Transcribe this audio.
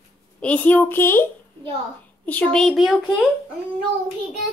Is he okay? Yeah. Is your baby okay? No, he.